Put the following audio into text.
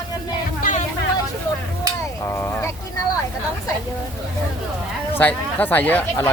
น้ำตาลด้วยชูรสด้วย อ๋อ อยากกินอร่อยก็ต้องใส่เยอะนิดนึง ใส่ถ้าใส่เยอะอร่อย.